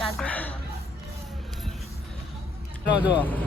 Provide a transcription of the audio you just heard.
જો.